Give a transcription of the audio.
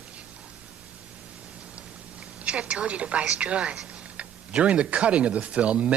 Should have told you to buy straws. During the cutting of the film,